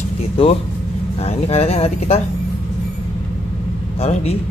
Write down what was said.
Seperti itu. Nah, ini karetnya nanti kita taruh di